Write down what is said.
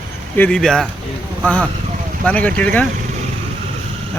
ఏది ఇదా? ఆహా, బాగానే కట్టాడుగా.